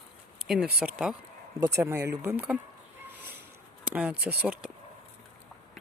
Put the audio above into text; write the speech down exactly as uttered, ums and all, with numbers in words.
І не в сортах, бо це моя любимка. Е, Це сорт.